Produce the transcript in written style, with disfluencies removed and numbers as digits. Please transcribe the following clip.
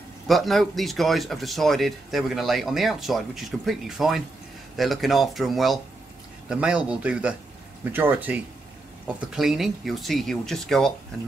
But no, these guys have decided they were going to lay on the outside, which is completely fine. They're looking after them well. The male will do the majority of the cleaning. You'll see he'll just go up and